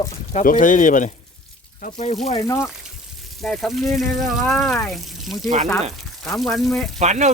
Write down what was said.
ยกใส่ดีป่ะนี่ เขาไปห้วยเนาะได้คำนี้นี่ก็ว่าบางที ฝันน่ะ 3 วันไม่ ฝันเอา